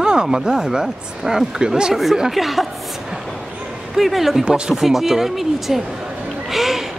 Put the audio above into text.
No, ma dai, vai, tranquillo, adesso arriviamo. Cazzo. Poi è bello che Un posto questo si gira e mi dice: